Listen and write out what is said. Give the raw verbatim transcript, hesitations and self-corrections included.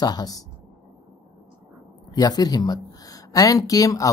साहस या फिर हिम्मत। And came out.